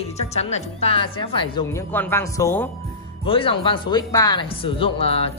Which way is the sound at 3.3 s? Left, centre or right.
Centre.